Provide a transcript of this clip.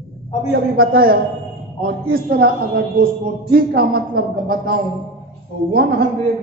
अभी अभी बताया। और इस तरह अगर दोस्तों टी का मतलब बताऊं तो 100।